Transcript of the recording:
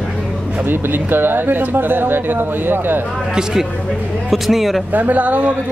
अभी ब्लिंक कर रहा है, क्या चक्कर है? बैटरी खत्म हो रही है क्या है? किसकी? कुछ नहीं हो रहा। मैं मिला रहा हूँ अभी।